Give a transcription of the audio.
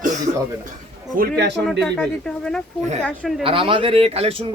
দিতে হবে না, full cash on delivery. দিতে হবে না, full cash on delivery. আর আমাদের এই কালেকশন।